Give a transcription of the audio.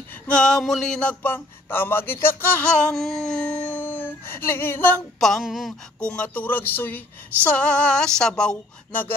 Nga mo linagpang, tama gid ka kahang. Linagpang ko nga turagsoy sa sabaw.